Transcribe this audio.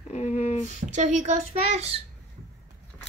So he goes first.